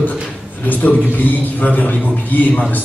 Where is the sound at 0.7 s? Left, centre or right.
Left.